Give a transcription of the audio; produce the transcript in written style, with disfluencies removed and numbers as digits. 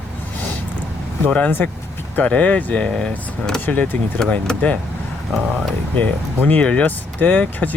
노란색 빛깔의 이제 실내등이 들어가 있는데 이게 문이 열렸을 때.